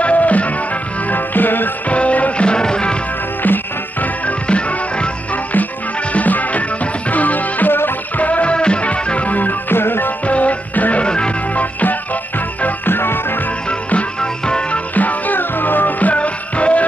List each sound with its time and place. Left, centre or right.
0.0 s music: left
1.9 s music: left
3.4 s music: left
8.2 s music: left
10.2 s music: left
12.6 s music: left
13.7 s music: left
15.0 s music: left